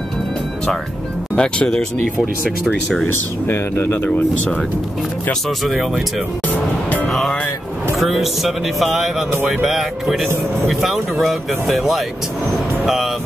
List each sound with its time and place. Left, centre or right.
1.3 s speech: centre
3.4 s speech: left
5.6 s speech: centre
7.1 s music: centre
8.0 s speech: centre